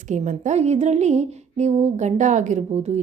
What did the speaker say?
Scheme ಅಂತ. ಇದರಲ್ಲಿ ನೀವು ಗಂಡ ಆಗಿರ್ಬೋದು.